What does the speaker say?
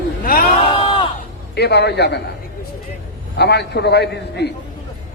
এবারও যাবে না। আমার ছোট ভাই রিজভী।